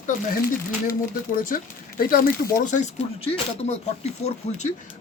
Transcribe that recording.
একটা মেহেন্দি গ্রিনের মধ্যে করেছে। এইটা আমি একটু বড় সাইজ খুলছি, এটা তোমার 44 খুলছি।